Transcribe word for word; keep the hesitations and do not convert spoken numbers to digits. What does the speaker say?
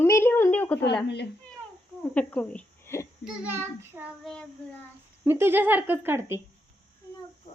मी लिहून देऊ का तुला? नको बाई. तुझं अक्षर वेगळं. मी तुझ्यासारखंच काढते. नको.